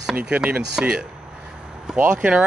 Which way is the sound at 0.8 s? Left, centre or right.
Centre.